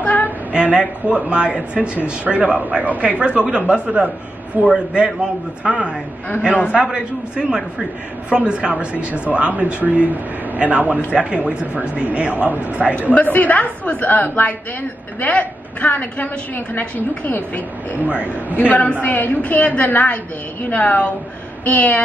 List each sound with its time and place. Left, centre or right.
0.0 s a sound: left
0.5 s a man's voice: right
13.1 s a woman's voice: left
18.0 s speech: right
18.6 s a woman's voice: left